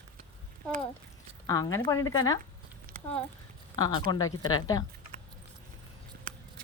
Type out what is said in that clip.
ആ, അങ്ങനെ പണിയെടുക്കാനാ? ആ, കൊണ്ടാക്കി തരാം കേട്ടാ.